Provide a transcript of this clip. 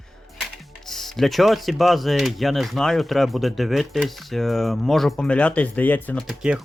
Для чого ці бази, я не знаю, треба буде дивитись. Можу помилятись, здається, на таких.